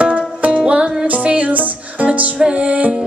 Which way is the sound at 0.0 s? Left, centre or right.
Right.